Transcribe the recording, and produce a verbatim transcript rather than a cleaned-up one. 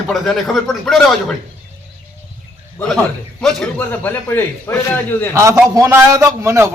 પડે છે એને ખબર પડે ને પડ્યો રહેવા જો ઘડી. બરોબર છે. મસ્કરી. બરોબર છે, ભલે પડ્યો ઈ. પડ્યો રહેવા જેવું છે એને. હા તો ફોન આવ્યો તો મને.